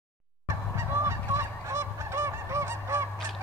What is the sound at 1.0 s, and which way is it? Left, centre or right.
Goose, right.